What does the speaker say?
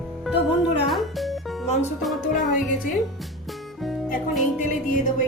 তো বন্ধুরা, মাংস তো আমার তোলা হয়ে গেছে। এখন এই তেলে দিয়ে দেবো।